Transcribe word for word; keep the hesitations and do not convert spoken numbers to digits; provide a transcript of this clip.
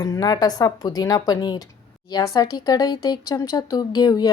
भन्नाट असा पुदिना पनीर. यासाठी कढईत एक चमचा तूप घेऊया.